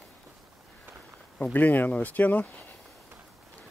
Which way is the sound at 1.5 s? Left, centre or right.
Left.